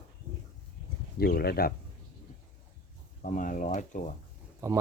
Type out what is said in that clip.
อยู่ระดับประมาณ100ตัว